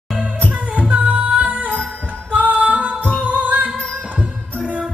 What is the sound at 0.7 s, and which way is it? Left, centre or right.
Music, right.